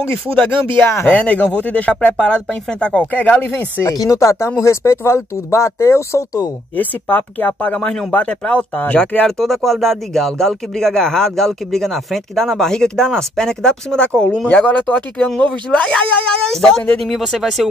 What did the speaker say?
Kung Fu da gambiarra. É, negão, vou te deixar preparado pra enfrentar qualquer galo e vencer. Aqui no tatame o respeito vale tudo. Bateu, soltou. Esse papo que apaga, mas não bate é pra otário. Já criaram toda a qualidade de galo. Galo que briga agarrado, galo que briga na frente, que dá na barriga, que dá nas pernas, que dá por cima da coluna. E agora eu tô aqui criando um novo estilo. Ai, ai, ai, ai, ai. Se depender de mim, você vai ser o